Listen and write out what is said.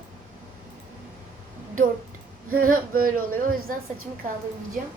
4 böyle oluyor. O yüzden saçımı kaldırmayacağım.